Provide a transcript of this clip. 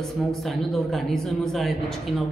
Smo u stanju da organizujemo zajednički.